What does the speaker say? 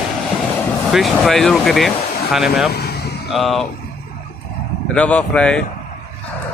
Fish try ज़रूर करिए खाने में आप, रवा फ्राई।